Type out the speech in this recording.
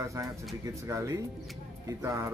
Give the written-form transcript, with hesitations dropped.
Sangat sedikit sekali, kita.